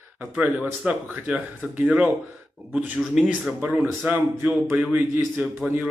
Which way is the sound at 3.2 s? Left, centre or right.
Centre.